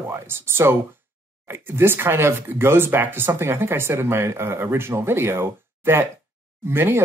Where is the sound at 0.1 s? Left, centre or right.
Right.